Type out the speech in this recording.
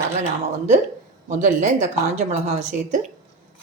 நாம் வந்து முதல்ல இந்த காஞ்ச மிளகாவை சேர்த்து.